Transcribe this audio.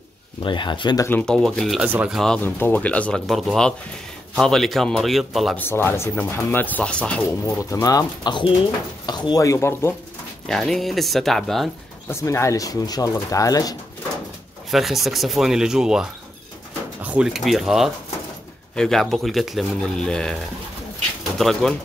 مريحات. في عندك المطوق الأزرق هذا، المطوق الأزرق برضه هذا اللي كان مريض، طلع بالصلاة على سيدنا محمد، صح صح واموره تمام. اخوه هيو برضه يعني لسه تعبان، بس بنعالج فيه وان شاء الله بتعالج. فرخ السكسفون اللي جوا اخوه الكبير هذا، هيو قاعد باكل قتله من ال dragon.